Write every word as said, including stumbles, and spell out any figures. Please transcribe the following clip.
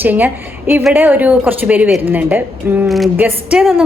കഴിഞ്ഞാൽ ഇവിടെ ഒരു കുറച്ച് പേര് വരുന്നുണ്ട്. ഗസ്റ്റ് എന്നൊന്നും.